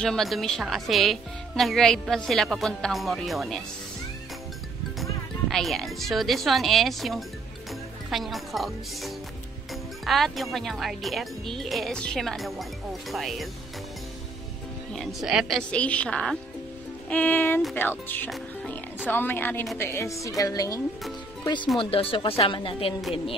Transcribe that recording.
Medyo madumi siya kasi nag-ride pa sila papuntang Moriones. Ayan. So, this one is yung kanyang cogs. At yung kanyang RDFD is Shimano 105. Ayan. So, FSA siya. And felt siya. Ayan. So, ang may-ari nito is si Elaine Quismundo. So, kasama natin din.